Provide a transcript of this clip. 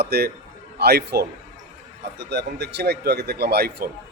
হাতে আইফোন, হাতে তো এখন দেখছি না, একটু আগে দেখলাম আইফোন।